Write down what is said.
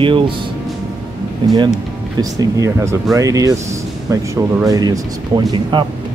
Wheels. Again, this thing here has a radius. Make sure the radius is pointing up.